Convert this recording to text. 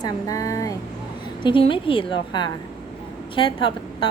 จำได้ จริงๆไม่ผิดหรอกค่ะ แค่